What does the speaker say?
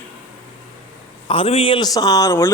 அறிவியல் சார்.